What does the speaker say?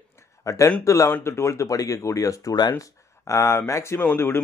10th 11th 12th படிக்கக்கூடிய students maximum வந்து விடுமுறை.